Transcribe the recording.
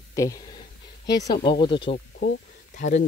때 해서 먹어도 좋고 다른.